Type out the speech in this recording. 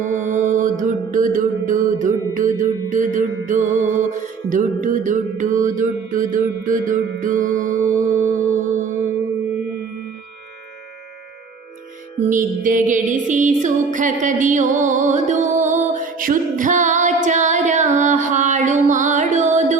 ದುಡ್ಡು ದುಡ್ಡು ದುಡ್ಡು ದುಡ್ಡು ದುಡ್ಡು ದುಡ್ಡು ದುಡ್ಡು ದುಡ್ಡು ದುಡ್ಡು ದುಡ್ಡು. ನಿದ್ದೆಗೆಡಿಸಿ ಸುಖ ಕದಿಯೋದು, ಶುದ್ಧಾಚಾರ ಹಾಳು ಮಾಡೋದು.